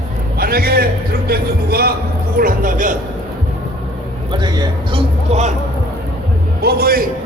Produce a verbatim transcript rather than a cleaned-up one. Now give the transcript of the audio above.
만약에 트럼프 행정부가 국을 한다면 만약에 그 또한 법의.